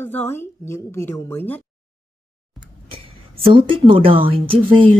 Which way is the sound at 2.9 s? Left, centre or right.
Right.